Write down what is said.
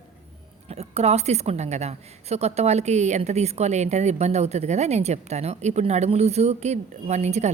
Cross తీసుకుంటాం కదా, so కొత్త వాళ్ళకి ఎంత తీసుకోవాలి ఏంటనేది ఇబ్బంది అవుతుంది కదా, నేను చెప్తాను. ఇప్పుడు నడుము లూజుకి 1 ఇంచ్.